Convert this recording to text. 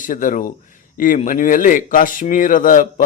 ಈ ಮನವಿಯಲ್ಲಿ ಕಾಶ್ಮೀರದ.